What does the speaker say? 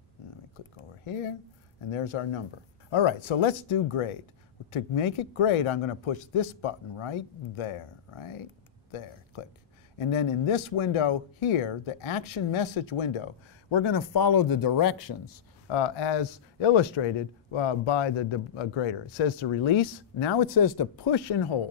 Let me click over here, and there's our number. All right, so let's do grade. To make it grade, I'm going to push this button right there, click. And then in this window here, the action message window, we're going to follow the directions as illustrated by the grader. It says to release. Now it says to push and hold.